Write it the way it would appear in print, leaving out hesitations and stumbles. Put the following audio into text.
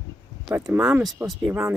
But the mom is supposed to be around.